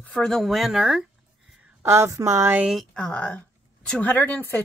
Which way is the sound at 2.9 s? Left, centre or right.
Centre.